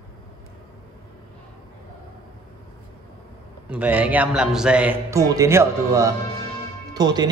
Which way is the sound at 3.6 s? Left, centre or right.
Centre.